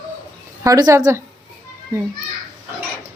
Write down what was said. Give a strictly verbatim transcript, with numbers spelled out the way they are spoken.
हळू चाल जा. हम्म.